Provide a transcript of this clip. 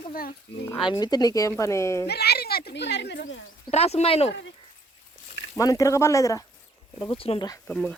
అమ్మితే నీకేం పని? రా సుమ్మాయి, నువ్వు మనం తిరగబడలేదురా, ఇక్కడ కూర్చున్నాం రా గమ్ముగా.